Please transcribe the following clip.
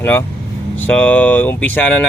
No? So umpisa na.